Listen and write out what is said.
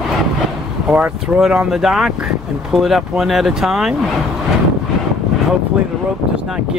Or throw it on the dock and pull it up one at a time. And hopefully the rope does not get